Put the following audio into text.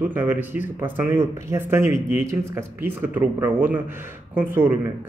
Суд Новороссийска постановил приостановить деятельность Каспийского трубопроводного консорциума.